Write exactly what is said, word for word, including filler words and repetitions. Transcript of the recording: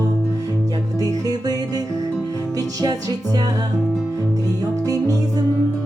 Як вдих і видих під час життя, твій оптимізм.